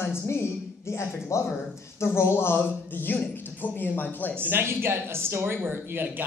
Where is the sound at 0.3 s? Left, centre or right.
Left.